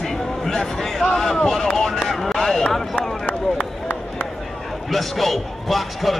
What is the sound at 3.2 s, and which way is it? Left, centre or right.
Run, left.